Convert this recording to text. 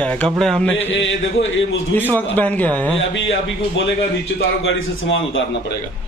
कपड़े हमने ये देखो, ये मजदूरी इस वक्त पहन के आए हैं। अभी अभी कोई बोलेगा नीचे उतारो गाड़ी से, सामान उतारना पड़ेगा।